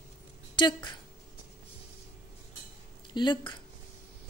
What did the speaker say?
Took, look.